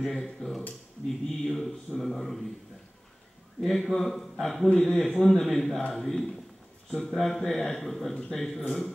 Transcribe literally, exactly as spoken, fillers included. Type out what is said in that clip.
Progetto di Dio sulla loro vita. E ecco alcune idee fondamentali sottratte, ecco questo testo.